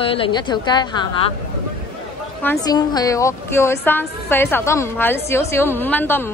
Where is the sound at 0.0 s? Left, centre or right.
Centre.